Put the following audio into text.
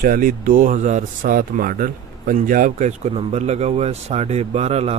40 2007 model, Punjab का इसको number लगा हुआ है। 12.5 लाख।